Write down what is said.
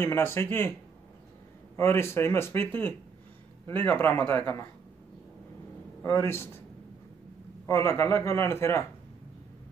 Γυμναστική. Ορίστε, είμαι σπίτι. Λίγα πράγματα έκανα. Ορίστε. Όλα καλά και όλα ανθηρά.